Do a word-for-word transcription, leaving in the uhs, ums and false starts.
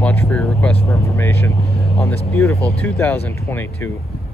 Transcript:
Much for your request for information on this beautiful two thousand twenty-two.